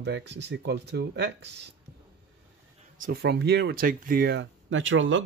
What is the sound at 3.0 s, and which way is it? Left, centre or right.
Speech, right.